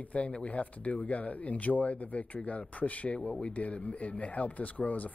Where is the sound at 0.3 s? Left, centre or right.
Left.